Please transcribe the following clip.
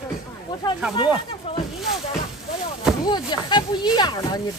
我说差不多。我这还不一样呢，你。